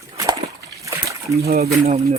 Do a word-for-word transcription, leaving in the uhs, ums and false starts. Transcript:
Inhagan namon.